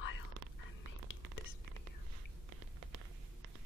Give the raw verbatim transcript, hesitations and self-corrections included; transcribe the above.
While I'm making this video.